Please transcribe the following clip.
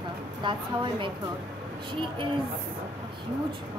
That's how I met her. She is a huge.